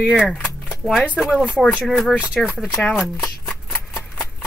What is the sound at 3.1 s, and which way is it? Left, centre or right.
Shuffling cards, centre.